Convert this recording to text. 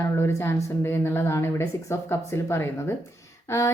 ഒരു ചാൻസ് ഉണ്ട് എന്നുള്ളതാണ് ഇവിടെ സിക്സ് ഓഫ് കപ്സിൽ പറയുന്നത്.